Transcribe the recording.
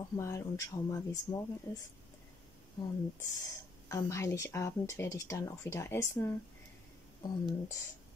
Nochmal und schau mal, wie es morgen ist. Und am Heiligabend werde ich dann auch wieder essen und.